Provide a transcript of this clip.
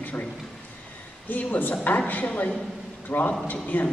He was actually dropped in.